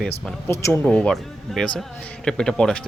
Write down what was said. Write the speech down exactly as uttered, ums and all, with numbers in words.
Base, মানে প্রচণ্ড over base. এটা এটা পরে আসতে।